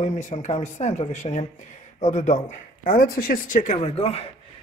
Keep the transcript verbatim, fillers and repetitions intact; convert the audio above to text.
Sankami, z całym zawieszeniem od dołu. Ale coś jest ciekawego.